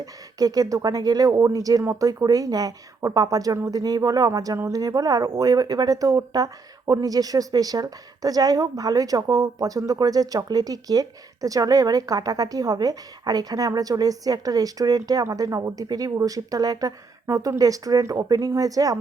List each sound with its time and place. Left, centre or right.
0.0 s speech: right
4.3 s speech: right
17.2 s speech: right